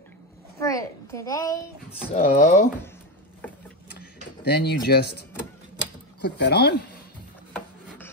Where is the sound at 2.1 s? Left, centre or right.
Left.